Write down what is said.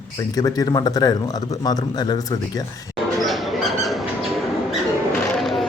അപ്പോൾ എനിക്ക് പറ്റിയൊരു മണ്ടത്തരായിരുന്നു, അത് മാത്രം എല്ലാവരും ശ്രദ്ധിക്കുക.